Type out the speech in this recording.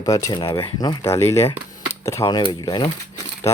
ပတ်ထင်တာပဲနော်ဒါလေးလဲ1000နဲ့ပဲယူလိုက်နော်။